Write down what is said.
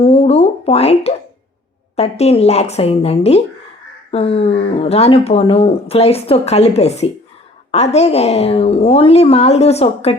3.13 lakhs అయిందండి రానుపోను ఫ్లైట్స్తో కలిపేసి. అదే ఓన్లీ మాల్దీవ్స్ ఒక్కటే.